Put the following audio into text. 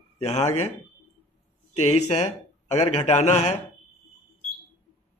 यहाँ आ गए 23 है, अगर घटाना है।